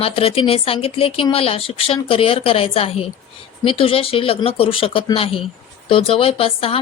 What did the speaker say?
मात्र तिने सांगितले की मला शिक्षण, करिअर करायचं आहे. मी तुझ्याशी लग्न करू शकत नाही. तो जवळपास 6.